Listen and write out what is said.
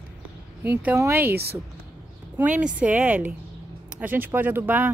Então é isso. Com MCL, a gente pode adubar.